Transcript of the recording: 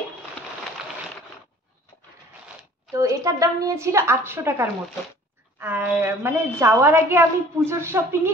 তো এটার দাম নিয়েছিল 800 টাকার মতো। আর মানে যাওয়ার আগে আমি পুজোর শপিংই।